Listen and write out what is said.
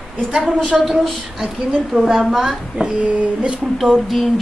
Está con nosotros aquí en el programa el escultor Jim.